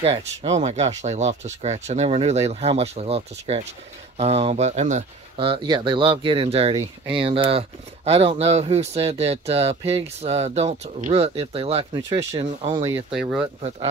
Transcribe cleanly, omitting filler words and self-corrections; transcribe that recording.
Scratch. Oh my gosh, they love to scratch. I never knew how much they love to scratch. Yeah, they love getting dirty. And I don't know who said that pigs don't root if they lack nutrition, only if they root. But